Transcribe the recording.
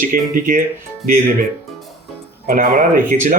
চিকেনটিকে দিয়ে দেবেন, মানে আমরা রেখেছিলাম।